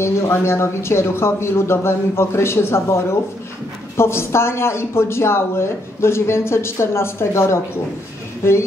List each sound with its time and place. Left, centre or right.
0.0 s speech: left